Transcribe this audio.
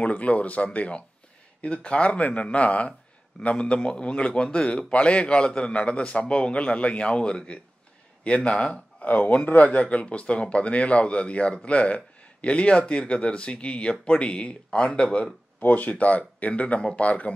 உங்களுக்குள்ள ஒரு சந்தேகம். இது காரணம் என்னன்னா, நம்ம இவங்களுக்கு வந்து பழைய காலத்தில் நடந்த சம்பவங்கள் நல்லா ஞாபகம் இருக்கு. ஏன்னா 1 ராஜாக்கள் புஸ்தகம் 17வது அதிகாரத்தில் எலியா தீர்க்கதரிசிக்கு எப்படி ஆண்டவர் போஷித்தார் என்று நம்ம பார்க்க.